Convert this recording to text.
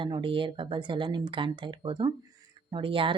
ನೋಡಿ, air bubbles ಎಲ್ಲ ನಿಮ್ಗೆ ಕಾಣ್ತಾ ಇರ್ಬೋದು. ನೋಡಿ, ಯಾರು.